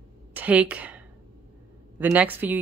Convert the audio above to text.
Take the next few